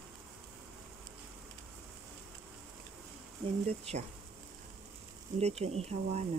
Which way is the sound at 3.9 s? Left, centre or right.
Right.